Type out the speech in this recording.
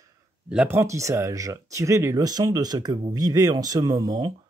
L'apprentissage. Tirez les leçons de ce que vous vivez en ce moment.